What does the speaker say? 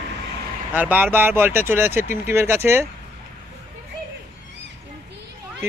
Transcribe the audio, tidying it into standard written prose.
আর বারবার বলটা চলে যাচ্ছে টিমটিমের কাছে।